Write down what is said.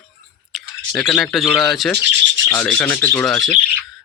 এখানে একটা জোড়া আছে আর এখানে একটা জোড়া আছে।